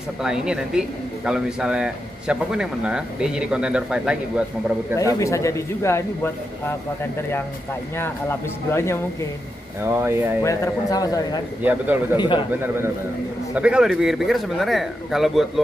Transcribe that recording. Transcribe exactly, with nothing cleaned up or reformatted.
Setelah ini nanti kalau misalnya siapapun yang menang, dia jadi contender fight lagi buat memperebutkan sabuk. Tapi Bisa jadi juga ini buat uh, contender yang kayaknya lapis duanya mungkin. Oh iya iya. iya, Welter pun sama iya, soalnya kan. Iya, betul betul betul Iya. benar benar benar. Tapi kalau dipikir-pikir sebenarnya kalau buat lo.